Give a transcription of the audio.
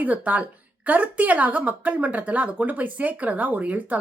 ஆயுதத்தால் கருத்தியலாக மக்கள் மன்றத்துல அதை கொண்டு போய் சேர்க்கிறதா ஒரு எழுத்தாளர்.